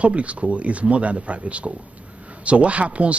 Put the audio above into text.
Public school is more than the private school. So what happens